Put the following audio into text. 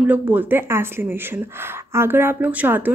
हम लोग बोलते हैं एसिमिलेशन। अगर आप लोग चाहते हो।